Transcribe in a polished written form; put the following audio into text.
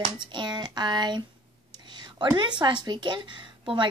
And I ordered this last weekend, but my